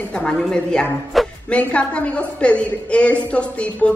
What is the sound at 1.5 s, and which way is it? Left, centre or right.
A woman's voice, centre.